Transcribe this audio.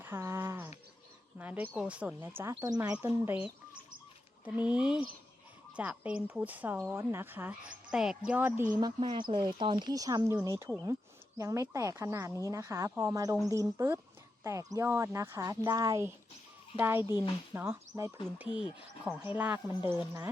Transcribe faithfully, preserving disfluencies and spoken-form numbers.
ค่ะ มาด้วยโกศลนะจ๊ะ ต้นไม้ต้นเล็ก ตัวนี้ จะเป็นพุทธซ้อนนะคะ แตกยอดดีมากๆเลย ตอนที่ชำอยู่ในถุงยังไม่แตกขนาดนี้นะคะ พอมาลงดินปุ๊บ แตกยอดนะคะ ได้ ได้ดินเนาะ ได้พื้นที่ของให้รากมันเดินนะ